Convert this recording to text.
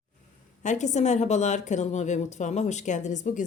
Herkese merhabalar, kanalıma ve mutfağıma hoş geldiniz. Bugün